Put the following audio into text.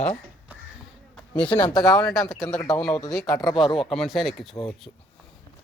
Machine ఎంత కావాలంటే అంత కిందకు డౌన్ అవుతుంది. కట్టర్ బారు ఒక్క మనిషి అయినా ఎక్కించుకోవచ్చు.